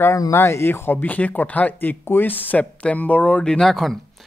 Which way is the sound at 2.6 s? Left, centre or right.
Left.